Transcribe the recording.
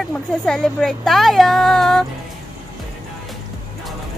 Magse-celebrate tayo!